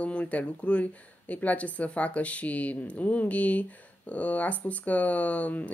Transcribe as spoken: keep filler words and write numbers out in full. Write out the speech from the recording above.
Multe lucruri, îi place să facă și unghii, a spus că